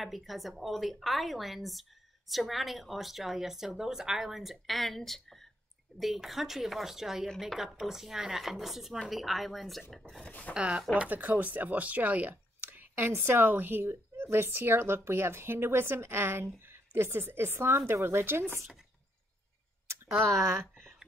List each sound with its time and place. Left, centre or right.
0.0 s speech: centre
10.5 s speech: centre
11.0 s speech: right
20.2 s speech: right